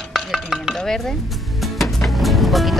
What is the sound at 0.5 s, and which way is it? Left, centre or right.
Music, centre.